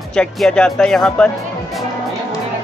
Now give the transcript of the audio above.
Check किया जाता है यहाँ पर।